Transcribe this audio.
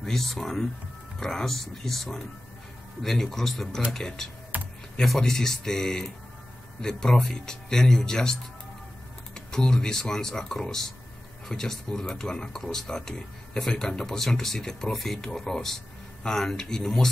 This one plus this one, then you close the bracket. Therefore this is the profit. Then you just pull these ones across. If you just pull that one across that way, therefore you can be in a position to see the profit or loss. And in most